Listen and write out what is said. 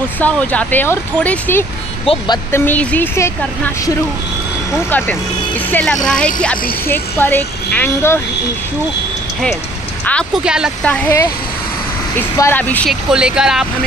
गुस्सा हो जाते हैं और थोड़ी सी वो बदतमीज़ी से करना शुरू करते हैं। इससे लग रहा है कि अभिषेक पर एक एंगर इशू है। आपको क्या लगता है इस पर अभिषेक को लेकर? आप हमें